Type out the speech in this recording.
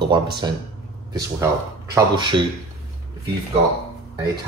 The 1%, this will help troubleshoot if you've got a